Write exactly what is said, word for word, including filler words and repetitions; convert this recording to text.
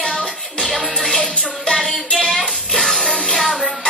네가 먼저 해 좀 다르게. Come on, come on.